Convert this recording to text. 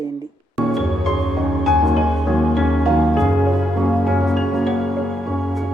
చేయండి.